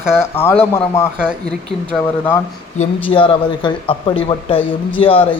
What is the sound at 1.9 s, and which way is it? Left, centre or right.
Speech, centre.